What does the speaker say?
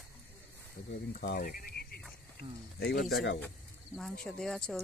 তোকে একদিন খাওয়াবো, এইবার দেখাবো। মাংস দেওয়া চলছে।